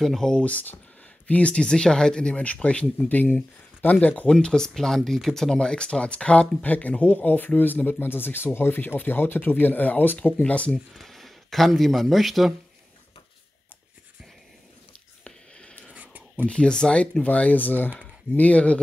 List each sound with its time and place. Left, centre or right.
0.0 s speech: centre
0.4 s speech: left
2.4 s speech: left
4.3 s speech: centre
11.0 s speech: centre
15.2 s a sound: centre
15.9 s a sound: right
16.4 s speech: left
17.2 s speech: left